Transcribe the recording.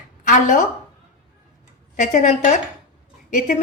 आलं, त्याच्यानंतर इथे मी